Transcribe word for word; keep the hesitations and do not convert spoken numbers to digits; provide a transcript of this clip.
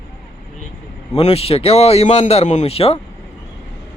મનુષ્ય કેવો? ઈમાનદાર મનુષ્ય હો.